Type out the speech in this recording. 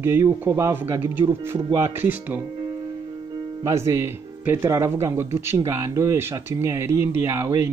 Yuko bavugaga iby'urupfu rwa Kristo, maze Petero aravuga ngo duce ingando eshatu, imwe ya Eliya, indi yawe.